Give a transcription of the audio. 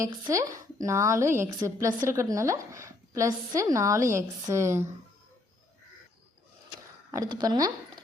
X 4 x plus இருக்கிறதுனால plus 4 x. அடுத்து பாருங்கள்.